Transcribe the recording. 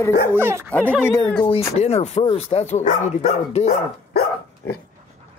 Better go eat. I think we better go eat dinner first. That's what we need to go do.